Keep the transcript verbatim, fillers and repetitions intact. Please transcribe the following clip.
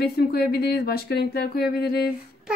Resim koyabiliriz, başka renkler koyabiliriz.